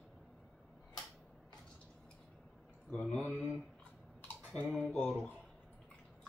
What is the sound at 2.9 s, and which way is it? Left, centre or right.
Speech, centre.